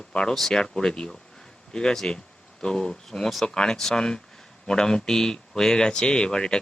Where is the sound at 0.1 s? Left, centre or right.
Centre.